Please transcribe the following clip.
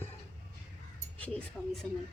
Shri Swami Samarth.